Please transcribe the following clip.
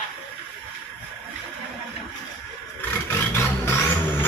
(no speech)